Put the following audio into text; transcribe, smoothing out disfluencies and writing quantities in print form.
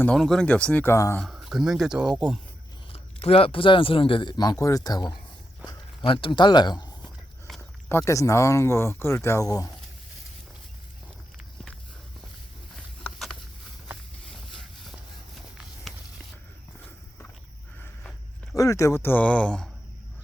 노는 그런 게 없으니까 걷는 게 조금 부자연스러운 게 많고 이렇다고 좀 달라요. 밖에서 나오는 거 걸을 때하고. 어릴 때부터.